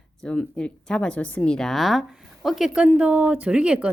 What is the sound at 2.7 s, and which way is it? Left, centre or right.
Speech, centre.